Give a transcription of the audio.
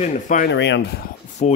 Turn the phone around for